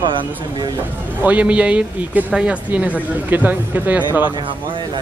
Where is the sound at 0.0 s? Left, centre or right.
Right.